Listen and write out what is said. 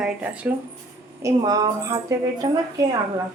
Light আসলো। এই মা, ভাতের এটা না কে আগলা।